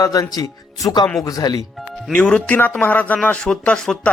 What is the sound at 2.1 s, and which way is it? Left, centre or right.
Speech, centre.